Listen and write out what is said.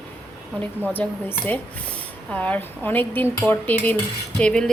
অনেক মজা হয়েছে। আর অনেক দিন পর টেবিল।